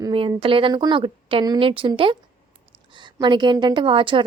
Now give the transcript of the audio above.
ఎంత లేదనుకున్న ఒక 10 మినిట్స్ ఉంటే మనకేంటంటే వాచ్.